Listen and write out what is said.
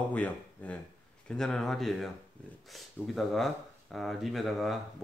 나오고요. 예, 괜찮은 활이에요. 예, 여기다가 림에다가.